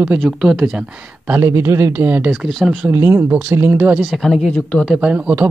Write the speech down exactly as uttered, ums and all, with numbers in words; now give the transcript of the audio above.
গ্রুপে যুক্ত হতে চান, তাহলে ভিডিওর ডেসক্রিপশান লিঙ্ক বক্সে লিঙ্ক দেওয়া আছে, সেখানে গিয়ে যুক্ত হতে পারেন অথবা।